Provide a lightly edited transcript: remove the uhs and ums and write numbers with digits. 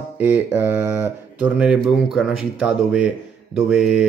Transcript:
E tornerebbe comunque a una città dove